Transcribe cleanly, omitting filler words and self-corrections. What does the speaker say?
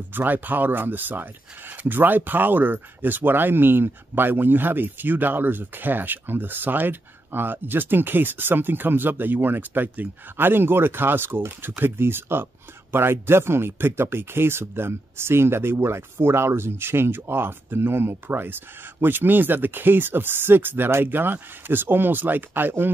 Dry powder on the side. Dry powder is what I mean by when you have a few dollars of cash on the side, just in case something comes up that you weren't expecting. I didn't go to Costco to pick these up, but I definitely picked up a case of them, seeing that they were like $4 and change off the normal price, which means that the case of six that I got is almost like I only